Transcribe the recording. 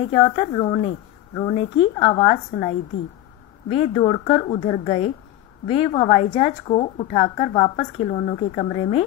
क्या होता है? रोने, रोने की आवाज़ सुनाई दी। वे दौड़कर उधर गए। वे हवाई जहाज को उठाकर वापस खिलौनों के कमरे में।